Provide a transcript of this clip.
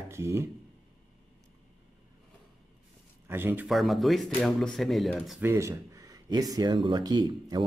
Aqui. A gente forma dois triângulos semelhantes. Veja, esse ângulo aqui é o